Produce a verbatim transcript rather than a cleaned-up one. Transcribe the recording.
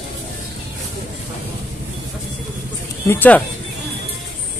Mixture.